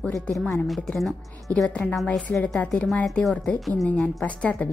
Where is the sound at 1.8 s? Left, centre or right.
Centre.